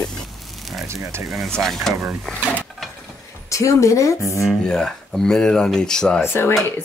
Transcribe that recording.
All right, so you got to take them inside and cover them. 2 minutes? Mm-hmm. Yeah, a minute on each side. So wait,